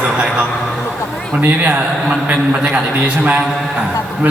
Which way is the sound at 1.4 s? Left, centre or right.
Right.